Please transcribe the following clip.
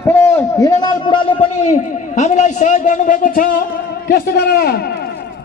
हिरालाल बुढाले पनि हामीलाई सहयोग गर्नुभएको छ। त्यस्तै गरेर।